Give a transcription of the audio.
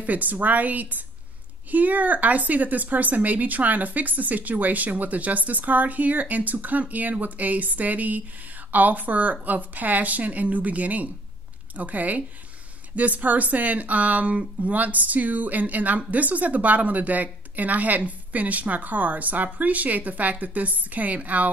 If it's right. Here, I see that this person may be trying to fix the situation with the Justice card here and to come in with a steady offer of passion and new beginning. Okay. This person wants to, and this was at the bottom of the deck and I hadn't finished my card. So I appreciate the fact that this came out.